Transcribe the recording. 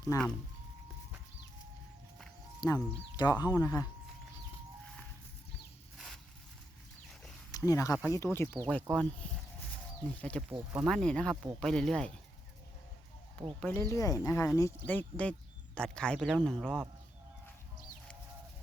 น้ำเจาะเฮานะคะ นี่แหละค่ะผักอีตู้ที่ปลูกไว้ก่อน นี่ก็จะปลูกประมาณนี้นะคะ ปลูกไปเรื่อยๆ ปลูกไปเรื่อยๆนะคะ อันนี้ได้ตัดขายไปแล้วหนึ่งรอบ